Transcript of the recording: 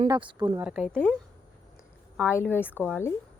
1.5 spoon వరకు అయితే oil వేసుకోవాలి.